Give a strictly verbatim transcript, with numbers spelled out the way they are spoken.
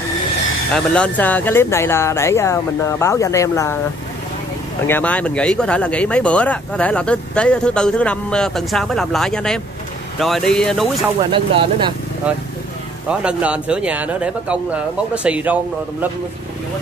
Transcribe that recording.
À, mình lên cái clip này là để mình báo cho anh em là ngày mai mình nghỉ, có thể là nghỉ mấy bữa đó, có thể là tới, tới thứ tư thứ năm tuần sau mới làm lại nha anh em. Rồi đi núi xong rồi nâng nền nữa nè, rồi đó nâng nền sửa nhà nữa để mất công là mốt nó xì ron rồi tùm lum.